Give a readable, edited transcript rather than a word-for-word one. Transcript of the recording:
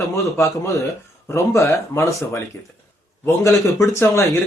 போது பார்க்கும்போது ரொம்ப மனசு வலிக்குது. உங்களுக்கு பிடிச்சவங்களா.